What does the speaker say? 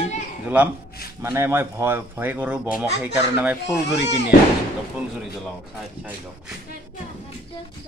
জ্বলাম। মানে মই ভয় কৰোঁ বমক, সেইকাৰণে মই ফুলজুৰি কিনি আনিছোঁ। তো ফুলজুৰি জ্বলাওঁ, চাই লওক।